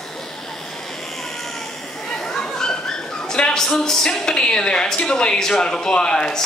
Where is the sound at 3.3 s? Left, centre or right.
Centre.